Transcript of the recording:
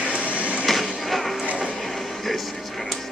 This is gonna